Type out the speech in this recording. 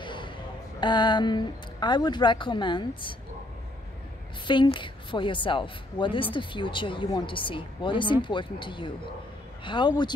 I would recommend think for yourself. What is the future you want to see? What is important to you? How would